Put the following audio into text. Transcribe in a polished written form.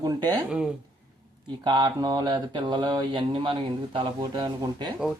అనుకుంటే ఈ కాటను లేదా పిల్లలు ఇవన్నీ మనకి ఎందుకు తలపోటు అనుకుంటే.